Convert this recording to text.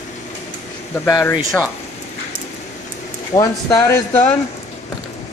The battery shop. Once that is done,